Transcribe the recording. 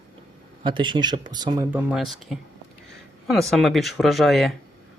А точніше по самій БМС. Мене саме більш вражає.